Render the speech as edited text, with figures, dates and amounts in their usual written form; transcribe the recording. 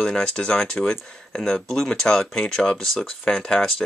Really nice design to it, and the blue metallic paint job just looks fantastic.